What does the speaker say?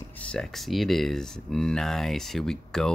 Sexy it is. Nice. Here we go.